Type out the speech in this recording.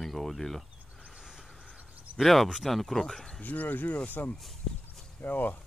Njegovo delo. Greva, Boštjan, okrog. Živijo, živijo vsem. Evo.